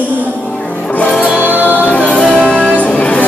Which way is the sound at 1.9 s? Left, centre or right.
Left.